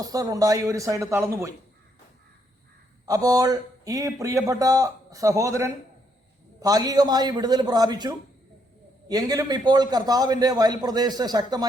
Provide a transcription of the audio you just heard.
അസ്വസ്ഥതകളുണ്ടായി, ഒരു സൈഡ് തളർന്നുപോയി. അപ്പോൾ ഈ പ്രിയപ്പെട്ട സഹോദരൻ ഭാഗികമായി വിടുതൽ പ്രാപിച്ചു. എങ്കിലും ഇപ്പോൾ കർത്താവിന്റെ വയൽ പ്രദേശത്ത് ശക്തമായി.